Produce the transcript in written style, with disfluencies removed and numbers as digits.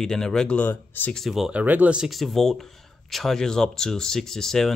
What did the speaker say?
Than a regular 60 volt. A regular 60 volt charges up to 67.